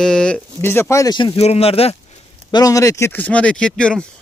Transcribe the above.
Bizle paylaşın yorumlarda. Ben onları etiket kısmına da etiketliyorum.